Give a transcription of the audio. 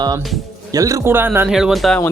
ಎಲ್ಲರೂ ಕೂಡ ನಾನು ಹೇಳುವಂಥ.